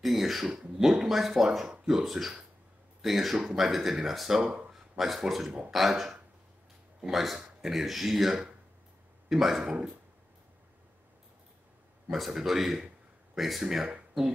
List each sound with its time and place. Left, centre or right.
0.0 s speech: centre
4.9 s speech: centre
9.6 s speech: centre
12.1 s speech: centre